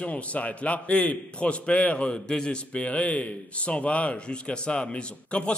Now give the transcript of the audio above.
S'arrête là et Prosper, désespéré, s'en va jusqu'à sa maison. Quand